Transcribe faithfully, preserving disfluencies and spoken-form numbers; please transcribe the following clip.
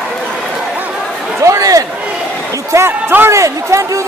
Jordan! You can't, Jordan, you can't do